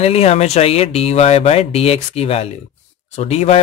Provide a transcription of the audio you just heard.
Finally हमें चाहिए dy by dx की value. So dy